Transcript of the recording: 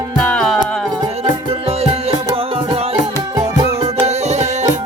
না। রূপ লইয়া বড়াই করো রে।